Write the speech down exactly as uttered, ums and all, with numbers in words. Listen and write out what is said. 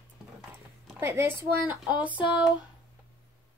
But this one also